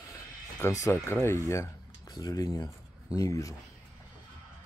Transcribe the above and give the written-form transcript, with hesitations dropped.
Конца края я, к сожалению, не вижу.